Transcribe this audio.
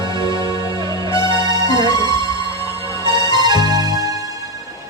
नाही.